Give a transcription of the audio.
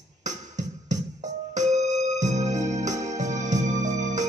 (no speech)